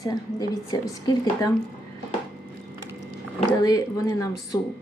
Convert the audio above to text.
Дивіться, скільки там дали вони нам соку.